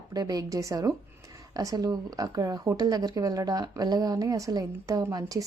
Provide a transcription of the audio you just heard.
అప్పుడే బేక్ చేశారు. అసలు అక్కడ హోటల్ దగ్గరికి వెళ్ళగానే అసలు ఎంత మంచి.